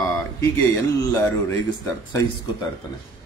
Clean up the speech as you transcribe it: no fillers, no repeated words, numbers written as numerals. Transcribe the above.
ಹೀಗೆ ಎಲ್ಲರೂ ರೇಗಿಸ್ತಾರೆ, ಸಹಿಸ್ಕೋತಾ ಇರ್ತಾನೆ.